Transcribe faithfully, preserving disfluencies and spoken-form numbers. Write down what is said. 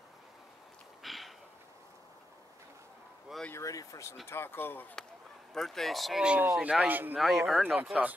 Well, you ready for some taco birthday station? See, now you now you earned them tacos.